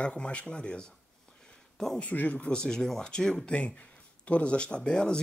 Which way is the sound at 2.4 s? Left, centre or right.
Centre.